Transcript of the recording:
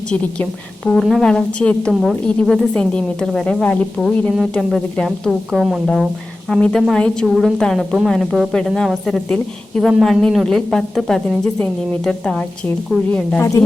ിരിക്കും. പൂർണ്ണ വളർച്ചയെത്തുമ്പോൾ 20 സെന്റിമീറ്റർ വരെ വലിപ്പവും 250 ഗ്രാം തൂക്കവുമുണ്ടാവും. അമിതമായ ചൂടും തണുപ്പും അനുഭവപ്പെടുന്ന അവസരത്തിൽ ഇവ മണ്ണിനുള്ളിൽ 10-15 സെന്റിമീറ്റർ താഴ്ചയിൽ കുഴിയുണ്ടാക്കി.